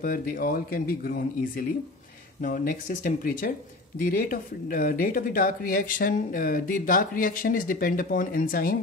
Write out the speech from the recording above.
They all can be grown easily. Now next is temperature. The rate of the dark reaction. The dark reaction is depend upon enzyme.